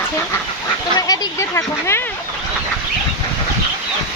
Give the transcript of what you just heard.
তোমরা এদিক দিয়ে থাকো, হ্যাঁ।